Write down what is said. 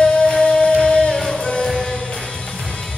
Away.